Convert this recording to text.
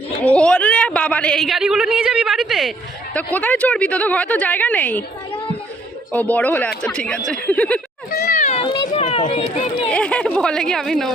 ওরে বাবা রে, এই গাড়িগুলো নিয়ে যাবি বাড়িতে? তো কোথায় চড়বি? তো ঘরে তো জায়গা নেই। ও বড় হলে, আচ্ছা ঠিক আছে। বলে কি আমি নেবো।